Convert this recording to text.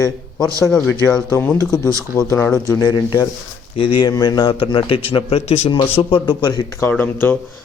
వరుసగా విజయాలతో ముందుకు దూసుకుపోతున్నాడు జూనియర్ ఎన్టీఆర్. ఏది ఏమైనా అతను నటించిన ప్రతి cinema super duper hit కావడంతో.